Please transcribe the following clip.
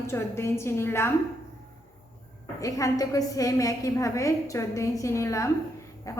14 ইঞ্চি নিলাম। এখান থেকে সেম একইভাবে 14 ইঞ্চি নিলাম। এখন।